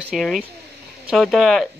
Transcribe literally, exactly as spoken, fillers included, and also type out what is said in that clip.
Series. So the